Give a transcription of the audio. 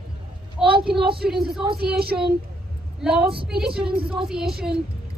All Kinnaur Students Association, Lahaul Spiti Students Association,